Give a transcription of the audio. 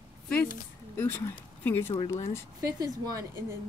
Fifth, oops, my fingers over the lens. Fifth is 1, and then